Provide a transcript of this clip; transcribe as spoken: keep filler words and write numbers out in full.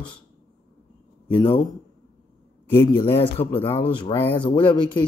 You know, gave them your last couple of dollars, rides, or whatever the case.